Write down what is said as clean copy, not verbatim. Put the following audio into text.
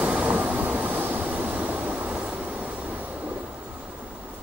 (no speech)